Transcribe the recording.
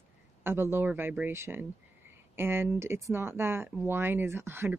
of a lower vibration. And it's not that wine is 100%